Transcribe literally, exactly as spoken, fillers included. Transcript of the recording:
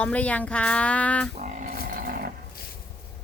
อมหรือยังคะ?